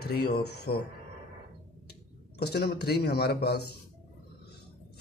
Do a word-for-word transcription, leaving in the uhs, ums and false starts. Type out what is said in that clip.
Three और four. Question number three में हमारे पास।